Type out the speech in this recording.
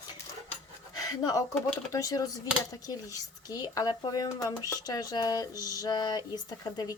Na oko, bo to potem się rozwija w takie listki, ale powiem Wam szczerze, że jest taka delikatna.